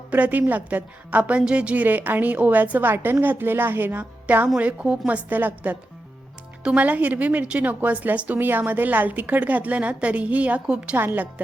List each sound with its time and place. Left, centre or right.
0.1 s a woman's voice: right
10.9 s a woman's voice: right